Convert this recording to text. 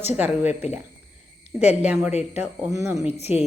കുറച്ച് കറിവേപ്പില, ഇതെല്ലാം കൂടെ ഇട്ട് ഒന്ന് മിക്സ് ചെയ്ത്.